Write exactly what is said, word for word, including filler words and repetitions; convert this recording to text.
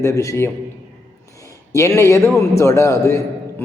விஷயம். என்னை எதுவும் தொடாது.